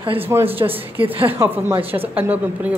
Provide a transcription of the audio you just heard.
I just wanted to just get that off of my chest. I know I've been putting it.